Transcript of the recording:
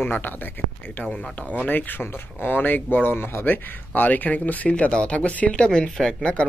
ওড়নাটা দেখেন, এটা ওড়নাটা অনেক সুন্দর, অনেক বড় ওড়না হবে। আর এখানে কিন্তু সিলটা দেওয়া থাকবে, সিলটা মেইন ফ্যাক্ট না, কারণ।